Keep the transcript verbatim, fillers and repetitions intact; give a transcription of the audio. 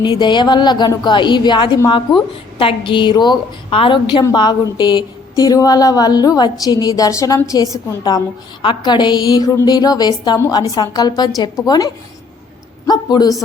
నీ దయ వల్ల గనుక ఈ వ్యాధి మాకు తగ్గి రో ఆరోగ్యం బాగుంటే తిరువలవల్లు వచ్చి నీ దర్శనం చేసుకుంటాము, అక్కడే ఈ హుండీలో వేస్తాము అని సంకల్పం చెప్పుకొని అప్పుడు.